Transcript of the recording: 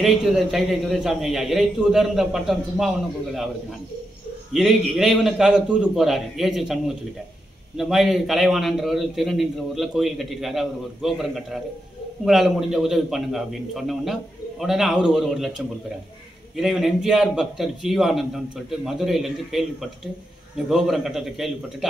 இறைத்தூதர் சைதை துரைசாமி ஐயா, இறைத்தூதர்ன்ற பட்டம் சும்மா ஒன்றும் கொடுக்கல அவருக்கு. நான் இறைவனுக்காக தூது போகிறாரு ஏசு சண்முகத்துக்கிட்ட. இந்த மாதிரி கலைவாணன்றவர் திருநின்ற ஊரில் கோயில் கட்டியிருக்காரு, அவர் ஒரு கோபுரம் கட்டுறாரு, உங்களால் முடிஞ்ச உதவி பண்ணுங்க அப்படின்னு சொன்னோன்னா உடனே அவர் ஒரு லட்சம் கொடுக்குறாரு. இறைவன் எம்ஜிஆர் பக்தர் ஜீவானந்தம்னு சொல்லிட்டு மதுரையிலேருந்து கேள்விப்பட்டுட்டு இந்த கோபுரம் கட்டுறதை கேள்விப்பட்டுட்டு.